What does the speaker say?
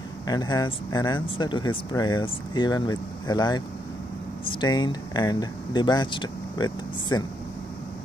and has an answer to his prayers even with a life stained and debauched with sin.